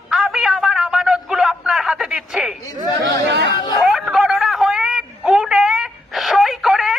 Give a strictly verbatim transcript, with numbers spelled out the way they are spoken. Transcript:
আমি আমার আমানতগুলো আপনার হাতে দিচ্ছি। ভোট গণনা হয়ে গুনে সই করে।